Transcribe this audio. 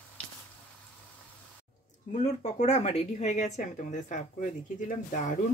মূলোর পকোড়া আমার রেডি হয়ে গেছে, আমি তোমাদের সার্ভ করে দেখিয়ে দিলাম। দারুণ।